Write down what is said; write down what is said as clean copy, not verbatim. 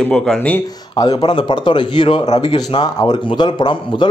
எம்போ colony. அதுக்கப்புறம் அந்த படத்தோட ஹீரோ ரவிகிருஷ்ணா, அவருக்கு முதல் படம். முதல்